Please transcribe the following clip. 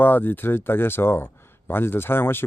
이 들어있다고 해서 많이들 사용하시고.